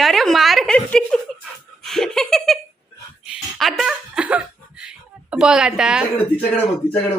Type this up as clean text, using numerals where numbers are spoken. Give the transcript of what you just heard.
अरे मारेल ती आता. बघ आता. तिच्याकडे, तिच्याकडे बघ, तिच्याकडे.